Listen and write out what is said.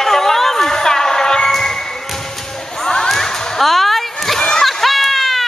Ay!